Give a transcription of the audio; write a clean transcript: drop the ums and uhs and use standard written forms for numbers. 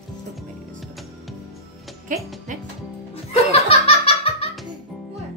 Oh, I need this. Okay, next.